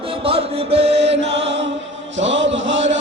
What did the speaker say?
বাঁধবে না সব হারা।